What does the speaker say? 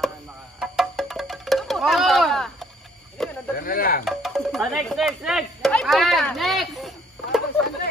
Four. Yan na lang. Ah, next, next, next. Five, next.